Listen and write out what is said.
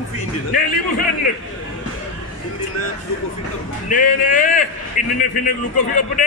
Fi indi nag. Nee lii mu fi andi nag. Indi na lu ko fi ëpp. Nee na indi na fi nag lu ko fi ëpp de.